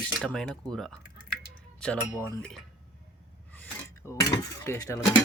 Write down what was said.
ఇష్టమైన కూర, చాలా బాగుంది. ఓ టేస్ట్ ఎలా ఉంది.